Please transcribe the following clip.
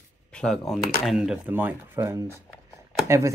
Plug on the end of the microphones. Everything.